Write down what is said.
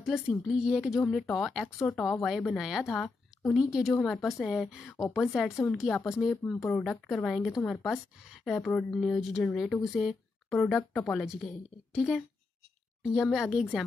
मतलब सिंपली ये है कि जो हमने टॉ एक्स और टॉ वाई बनाया था, उन्हीं के जो हमारे पास ओपन सेट्स हैं उनकी आपस में प्रोडक्ट करवाएंगे तो हमारे पास जो जनरेट होगी उसे प्रोडक्ट टोपोलॉजी कहेंगे। ठीक है, ये मैं आगे एग्जाम्पल।